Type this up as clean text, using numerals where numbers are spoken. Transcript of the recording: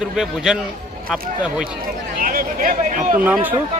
રૂપે ભોજન આપતા હોય છે. આપનું નામ શું?